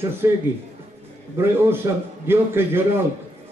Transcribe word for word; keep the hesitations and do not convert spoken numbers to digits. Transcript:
Segi. Broj osam Dioke Gerald.